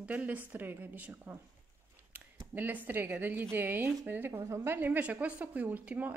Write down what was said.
Delle streghe, dice qua. Delle streghe, degli dei, vedete come sono belli. Invece questo qui ultimo.